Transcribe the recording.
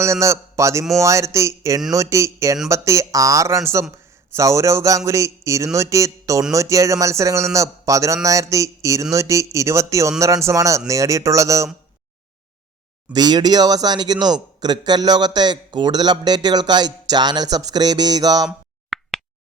നിന്ന് 13,886 റൺസും സൗരവ് ഗാംഗുലി 297 മത്സരങ്ങളിൽ നിന്ന് 11,221 റൺസുമാണ് നേടിയിട്ടുള്ളത്. വീഡിയോ അവസാനിക്കുന്നു. ക്രിക്കറ്റ് ലോകത്തെ കൂടുതൽ അപ്ഡേറ്റുകൾക്കായി ചാനൽ സബ്സ്ക്രൈബ് ചെയ്യുക.